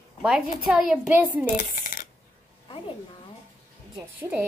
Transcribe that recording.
Why'd you tell your business? I did not. Yes, you did.